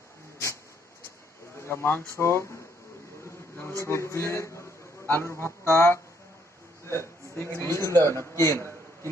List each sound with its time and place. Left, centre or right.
1.6 s speech: left
3.3 s a sound: left
3.8 s a man's voice: left